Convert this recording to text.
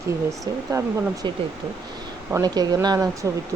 কি হয়েছে? তো আমি বললাম সেটাই তো। অনেকে না না ছবি।